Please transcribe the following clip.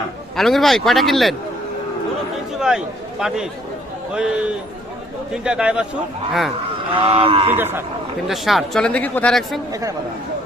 আলমগীর ভাই, কয়টা কিনলেন? গরু কিনছি ভাই পাটির, ওই তিনটা গায়ে বাছুর। হ্যাঁ। আর তিনটা সার। তিনটা সার। চলেন দেখি কোথায় রাখছেন। এখানে বাঁধা।